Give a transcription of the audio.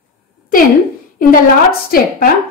Then in the last step,